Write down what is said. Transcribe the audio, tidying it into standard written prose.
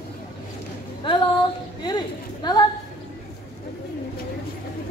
Belok kiri, jalan.